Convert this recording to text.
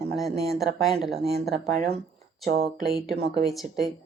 നമ്മളെ നേന്ത്രപ്പഴം ഉണ്ടല്ലോ, നേന്ത്രപ്പഴം ചോക്ലേറ്റും ഒക്കെ വെച്ചിട്ട്.